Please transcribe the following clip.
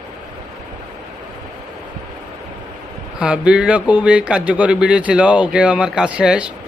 হ্যাঁ, ভিডিওটা খুবই কার্যকরী ভিডিও ছিল। ওকে, আমার কাজ শেষ।